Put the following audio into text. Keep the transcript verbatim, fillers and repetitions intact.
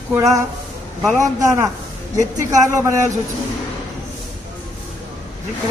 కూడా బలవంతాన ఎత్తి కారులో పడేయాల్సి వచ్చింది.